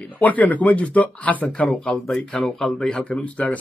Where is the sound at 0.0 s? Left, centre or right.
Left.